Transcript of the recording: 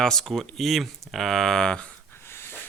І.